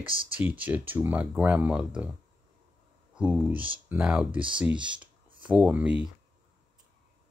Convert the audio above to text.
Teacher to my grandmother, who's now deceased, for me.